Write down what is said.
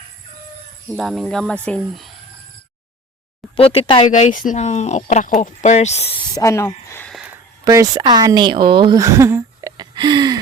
Ang daming gamasin. Puti tayo guys ng okra ko. First, ani, oh.